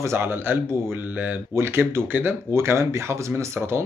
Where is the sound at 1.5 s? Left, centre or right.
Right.